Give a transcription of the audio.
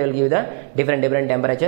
Will give the different different temperature.